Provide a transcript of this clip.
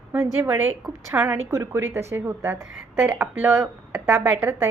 म्हणजे वडे खूप छान आणि कुरकुरीत असे होतात. तर आपलं आता बॅटर तयार.